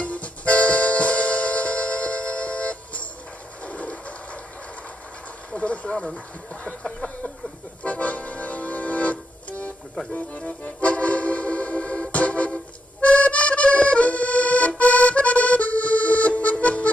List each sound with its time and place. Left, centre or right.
0.0 s music: left
3.6 s train: left
5.5 s a sound: left
7.8 s accordion: left